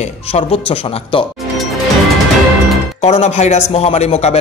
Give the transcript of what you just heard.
সর্বোচ্চ শনাক্ত। Corona virus মহামারী মোকাবেলা।